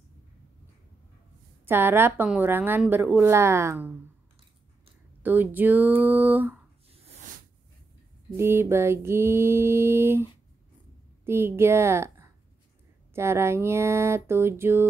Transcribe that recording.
Cara pengurangan berulang. 7 dibagi 3. Caranya 7